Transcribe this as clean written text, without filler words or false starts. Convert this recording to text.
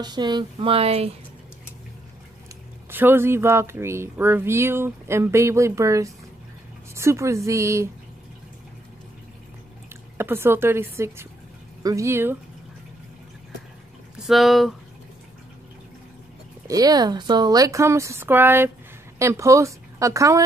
Watching my Cho-Z Valkyrie review and Beyblade Burst Super Z episode 36 review. So yeah, so like, comment, subscribe, and post a comment.